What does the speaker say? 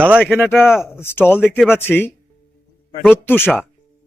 দাদা, এখানে একটা স্টল দেখতে পাচ্ছি, প্রত্যুষা।